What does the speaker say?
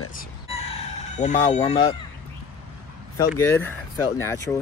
1 mile warm up. Felt good, felt natural.